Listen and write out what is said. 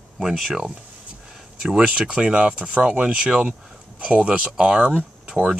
windshield. If you wish to clean off the front windshield, pull this arm towards